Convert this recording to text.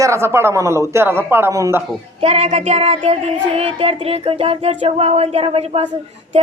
13चा पाडा म्हणालो, 13चा पाडा म्हणून दाखव. 13 एका 13, 13 3 13 त्रिक 39, 13 चौक 52, 13 5 65.